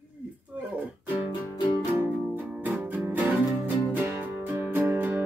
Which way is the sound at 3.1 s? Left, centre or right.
Right.